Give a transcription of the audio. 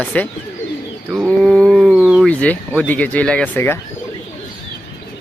আছে। তো ওই যে ওদিকে চলে গেছে গা।